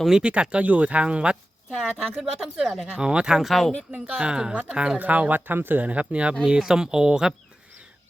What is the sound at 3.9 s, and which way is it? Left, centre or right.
Speech, right.